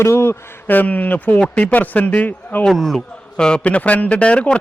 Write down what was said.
ഒരു 40% ഉള്ളൂ. പിന്നെ ഫ്രണ്ട് ടയർ.